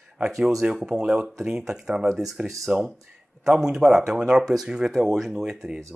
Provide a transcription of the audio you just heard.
Aqui eu usei o cupom LEO30 que está na descrição. Tá muito barato, é o menor preço que eu vi até hoje no E13.